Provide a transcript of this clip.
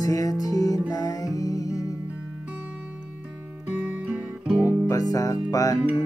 สียที่ไหน อุปสรรคปัญ